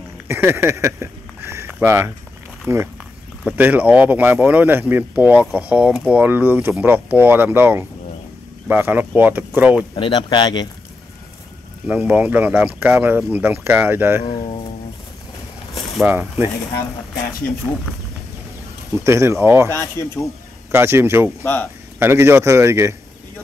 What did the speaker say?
បាទនេះម្ទេសល្អពុកម៉ែបងប្អូនអើយនេះមានពណ៌ក្រហមពណ៌លឿងចម្រុះពណ៌តែម្ដងបាទខាងនោះពណ៌ទឹកក្រូច អានេះដើមផ្កាគេ នឹងបងដឹងដើមផ្កាមិនដឹងផ្កាអីដែរបាទនេះ គេហៅថាផ្កាឈាមជ្រូក ម្ទេសនេះល្អ ផ្កាឈាមជ្រូក ផ្កាឈាមជ្រូក បាទ ហើយនោះគេយកធ្វើអីគេ?